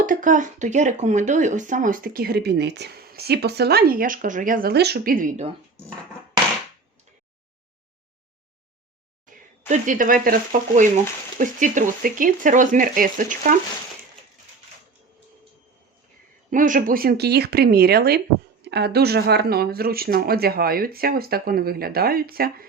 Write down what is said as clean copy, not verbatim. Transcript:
Котика, то я рекомендую ось саме ось такі гребінець. Всі посилання, я ж кажу, я залишу під відео. Тоді давайте розпакуємо ось ці трусики. Це розмір есочка. Ми вже бусинки їх приміряли. Дуже гарно, зручно одягаються. Ось так вони виглядаються.